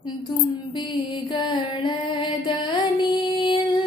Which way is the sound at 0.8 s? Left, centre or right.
Centre.